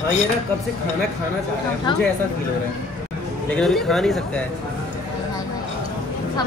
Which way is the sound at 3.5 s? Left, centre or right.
Centre.